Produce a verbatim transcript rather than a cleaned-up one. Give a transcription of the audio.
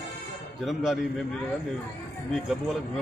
జనం కానీ మేము లీడర్ కానీ మీ క్లబ్ వాళ్ళకి.